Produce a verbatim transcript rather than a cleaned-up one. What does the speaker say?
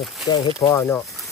แกงเห็ดพอเนาะ